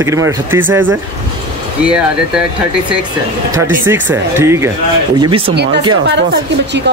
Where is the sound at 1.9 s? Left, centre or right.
Centre.